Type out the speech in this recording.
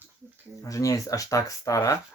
Okej. Że nie jest aż tak stara.